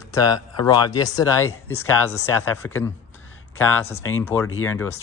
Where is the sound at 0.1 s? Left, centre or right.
Centre.